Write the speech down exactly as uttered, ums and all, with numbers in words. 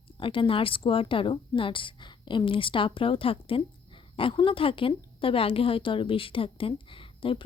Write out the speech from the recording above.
একটা nurse কোয়ার্টারও, nurse এমনি স্টাফরাও থাকতেন, এখনও থাকেন, তবে আগে হয়তো আরও বেশি থাকতেন। তাই।